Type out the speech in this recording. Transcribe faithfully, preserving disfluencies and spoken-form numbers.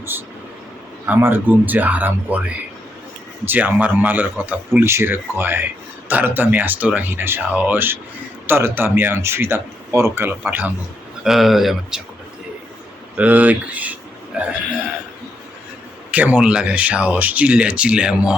আমার ঘুম যে হারাম করে, যে আমার মালের কথা পুলিশের কয়, তার তো আমি আস্ত রাখি না সাহস, তার তো আমি এখন সিধা পরকাল পাঠামো। এই আমার চাকুটাতে, এই আহ, কেমন লাগে সাহস, চিল্লা চিল্লা।